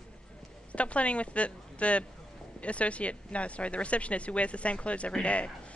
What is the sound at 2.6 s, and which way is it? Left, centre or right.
Speech, left.